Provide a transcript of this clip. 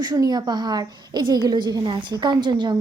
শুশুনিয়া পাহাড়, এই যেগুলো যেখানে আছে, কাঞ্চনজঙ্ঘা।